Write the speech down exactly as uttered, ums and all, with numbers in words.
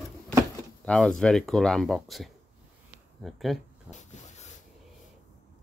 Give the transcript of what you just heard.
That was very cool unboxing. Okay.